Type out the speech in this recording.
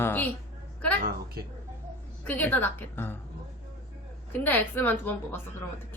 2. 그래? 아, 오케이. 그게 더 낫겠다. 어. 근데 X만 두 번 뽑았어. 그럼 어떡해?